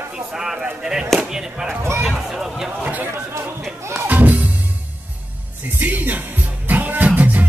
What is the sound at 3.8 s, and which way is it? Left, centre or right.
Music, right.